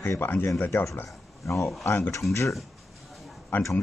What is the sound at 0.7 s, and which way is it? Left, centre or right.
Speech, left.